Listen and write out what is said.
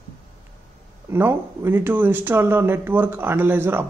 Now we need to install the network analyzer.